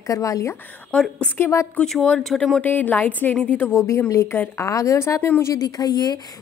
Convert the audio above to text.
करवा लिया। और उसके बाद कुछ और छोटे मोटे लाइट्स लेनी थी तो वो भी हम लेकर आ गए। और साथ में मुझे दिखा ये।